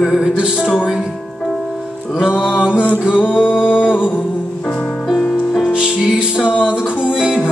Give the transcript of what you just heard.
Heard the story long ago. She saw the queen.